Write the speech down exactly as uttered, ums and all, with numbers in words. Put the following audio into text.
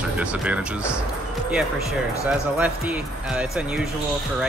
Or disadvantages? Yeah, for sure. So as a lefty, uh, it's unusual for right.